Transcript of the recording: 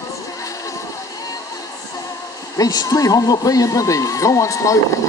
Race 222, Rowan Struik.